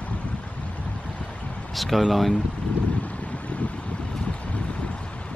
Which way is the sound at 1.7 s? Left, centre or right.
Centre.